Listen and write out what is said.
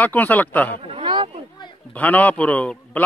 कौन सा लगता है? भनवापुर।